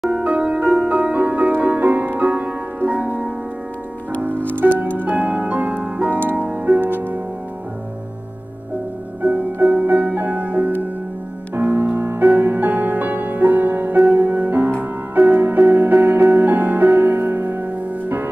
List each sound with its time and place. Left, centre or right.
0.1 s music: centre
4.6 s music: right
9.2 s music: right